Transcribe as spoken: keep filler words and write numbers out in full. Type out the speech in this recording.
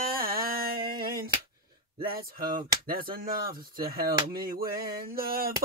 Let's hope that's enough to help me win the